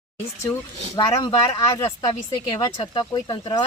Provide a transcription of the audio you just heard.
છું. વારંવાર આ રસ્તા વિશે કહેવા છતાં કોઈ તંત્ર.